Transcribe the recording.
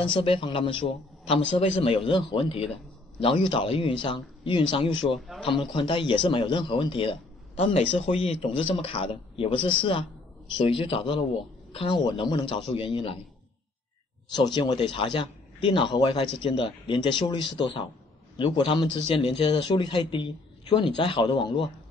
但设备方他们说，他们设备是没有任何问题的。然后又找了运营商，运营商又说他们宽带也是没有任何问题的。但每次会议总是这么卡的，也不是事啊。所以就找到了我，看看我能不能找出原因来。首先我得查一下电脑和 WiFi 之间的连接速率是多少。如果他们之间连接的速率太低，就算你再好的网络，